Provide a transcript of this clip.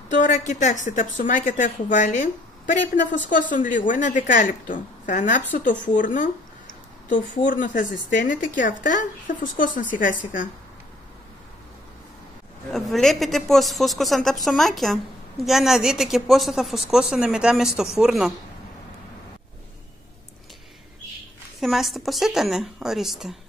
Τώρα κοιτάξτε, τα ψωμάκια τα έχω βάλει. Πρέπει να φουσκώσουν λίγο, ένα δεκάλεπτο. Θα ανάψω το φούρνο. Το φούρνο θα ζεσταίνεται και αυτά θα φουσκώσουν σιγά σιγά. Βλέπετε πως φούσκωσαν τα ψωμάκια. Για να δείτε και πόσο θα φουσκώσουν μετά μες στο φούρνο. Θυμάστε πως ήτανε; Ορίστε.